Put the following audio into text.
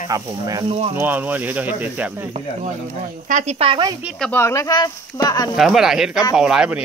ครับผม แม่น นัว นัว นัวอีหลี เขาเจ้าเฮ็ดได้แซ่บดี นัวอยู่ นัวอยู่ ถ้าสิฝากไว้พี่พีทก็บอกนะคะ ว่าอัน ถ้าธรรมดาเฮ็ดกับข้าวหลายปานนี้